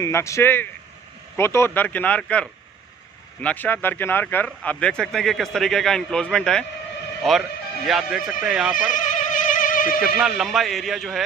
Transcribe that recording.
नक्शे को तो दरकिनार कर, नक्शा दरकिनार कर आप देख सकते हैं कि किस तरीके का इंक्लोजमेंट है। और ये आप देख सकते हैं यहाँ पर कि कितना लंबा एरिया जो है।